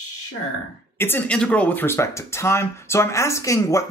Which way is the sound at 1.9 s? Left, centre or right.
Left.